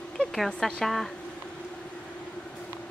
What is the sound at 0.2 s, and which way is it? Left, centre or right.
Speech, centre.